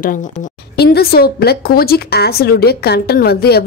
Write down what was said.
இந்த சோப்பில் kojic ஆசிடுடைய content வந்து